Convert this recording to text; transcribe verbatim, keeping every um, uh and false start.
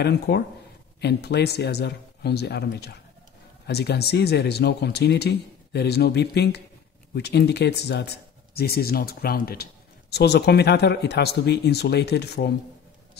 Iron core and place the other on the armature. As you can see, there is no continuity, there is no beeping, which indicates that this is not grounded. So the commutator, it has to be insulated from.